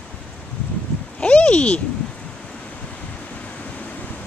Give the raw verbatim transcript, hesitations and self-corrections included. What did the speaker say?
Hey!